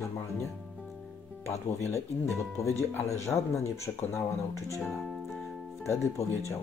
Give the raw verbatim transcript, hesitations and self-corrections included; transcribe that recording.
Normalnie? Padło wiele innych odpowiedzi, ale żadna nie przekonała nauczyciela. Wtedy powiedział.